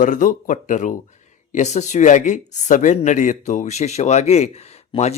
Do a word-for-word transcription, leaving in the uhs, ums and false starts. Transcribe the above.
ಬರೆದು ಕೊಟ್ಟರು. ಯಶಸ್ವಿಯಾಗಿ ಸಭೆ ನಡೆಯಿತು. ವಿಶೇಷವಾಗಿ ಮಾಜಿ.